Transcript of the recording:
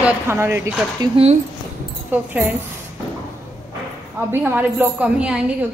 बाद खाना रेडी करती हूँ। तो फ्रेंड्स अभी हमारे ब्लॉग कम ही आएंगे क्योंकि।